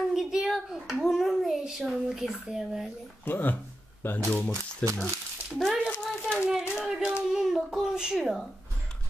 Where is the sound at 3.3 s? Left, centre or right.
Left.